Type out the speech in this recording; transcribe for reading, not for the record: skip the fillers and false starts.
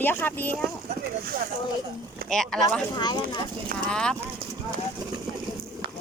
เดี๋ยวครับเดี๋ยว แอะอะไรวะ สุดท้ายแล้วนะ ครับ